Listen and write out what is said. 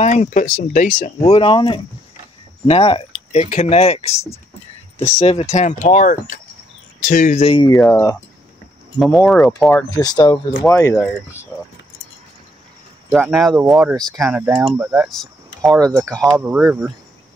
Put some decent wood on it. Now it connects the Civitan Park to the Memorial Park just over the way there. So right now the water is kind of down, but that's part of the Cahaba River.